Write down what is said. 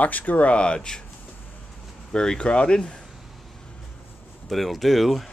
Garage. Very crowded, but it'll do.